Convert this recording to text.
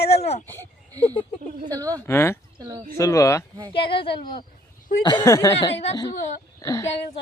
চলবো। হ্যাঁ, চলবো। কে চলবো? কে?